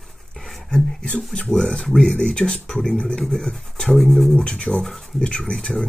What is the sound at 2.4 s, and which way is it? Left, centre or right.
Speech, centre.